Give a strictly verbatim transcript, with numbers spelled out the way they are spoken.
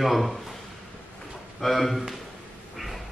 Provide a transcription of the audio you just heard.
On. Um,